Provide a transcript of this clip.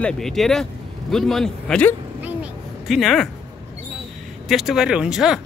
भेटेर good morning. हजुर, किन त्यस्तो गरेर हुन्छ?